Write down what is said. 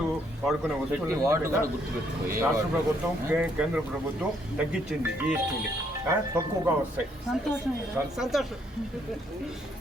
వాడుకునే వస్తువుల వార్డు కూడా గుర్తుపెట్టుకో, ఏ రాష్ట్ర ప్రభుత్వం, కేంద్ర ప్రభుత్వం తగ్గించింది జిఎస్టీని, తక్కువగా వస్తాయి. సంతోషం. సంతోషం.